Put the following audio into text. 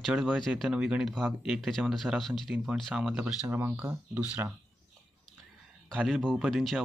वेळेस बघायचं इथं नवी गणित भाग 1, त्याच्यामध्ये सराव संच 3.6मधला प्रश्न क्रमांक दुसरा. खालील बहुपदींची.